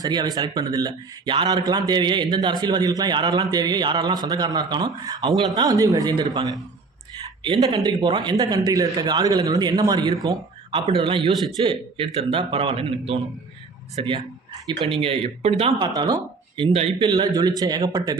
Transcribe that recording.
சரியாகவே செலக்ட் பண்ணதில்லை. யார் யாருக்கெல்லாம் தேவையோ, எந்தெந்த அரசியல்வாதிகளுக்கெல்லாம் யாரெல்லாம் தேவையோ, யாரெல்லாம் சொந்தக்காரனாக இருக்கானோ அவங்கள தான் வந்து இவங்க தேர்ந்தெடுப்பாங்க. எந்த கண்ட்ரிக்கு போகிறோம், எந்த கண்ட்ரியில் இருக்க ஆடுகளங்கள் வந்து என்ன மாதிரி இருக்கும் அப்படின்றதெல்லாம் யோசித்து எடுத்திருந்தா பரவாயில்லன்னு எனக்கு தோணும். சரியா? இப்போ நீங்கள் எப்படி தான் பார்த்தாலும் இந்த ஐபிஎல்ல ஜொலிச்ச ஏகப்பட்ட